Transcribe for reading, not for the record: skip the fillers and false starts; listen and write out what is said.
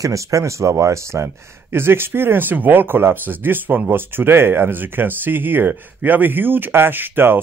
Reykjanes Peninsula of Iceland is experiencing wall collapses. This one was today, and as you can see here, we have a huge ash dust.